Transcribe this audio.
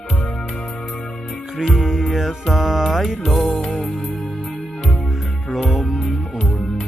เคลียสายลม พรมอุ่น